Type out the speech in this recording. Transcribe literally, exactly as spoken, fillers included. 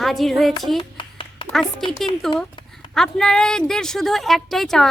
হাজির হয়েছি। আজকে কিন্তু আপনাদের শুধু একটাই চাওয়া।